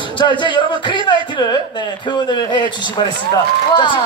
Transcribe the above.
자, 이제 여러분 그린라이트를 네, 표현을 해 주시기 바랬습니다. 자, 지금.